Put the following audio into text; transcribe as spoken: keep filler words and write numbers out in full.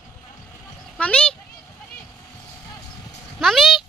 Mummy, mummy.